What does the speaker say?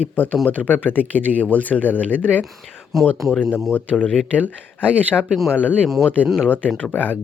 29 ರೂಪಾಯಿ ಪ್ರತಿ ಕೆಜಿಗೆ ಹೋಲ್ಸೇಲ್ ದರದಲ್ಲಿದ್ದರೆ, 33ರಿಂದ 37 ರಿಟೇಲ್. ಹಾಗೆ ಶಾಪಿಂಗ್ ಮಾಲಲ್ಲಿ 35 48 ರೂಪಾಯಿ.